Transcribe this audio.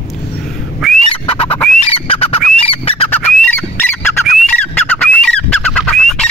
(no speech)